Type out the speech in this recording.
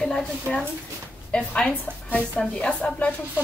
Abgeleitet werden. F1 heißt dann die Erstableitung von